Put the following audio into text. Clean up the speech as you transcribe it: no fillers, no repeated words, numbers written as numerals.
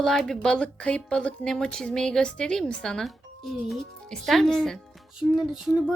Kolay bir balık, kayıp balık Nemo çizmeyi göstereyim mi sana? Evet. İster misin? Şunu.